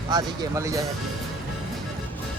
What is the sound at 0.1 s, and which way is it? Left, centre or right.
Speech, centre.